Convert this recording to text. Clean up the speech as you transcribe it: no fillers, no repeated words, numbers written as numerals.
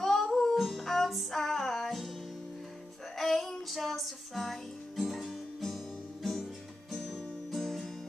Cold outside for angels to fly.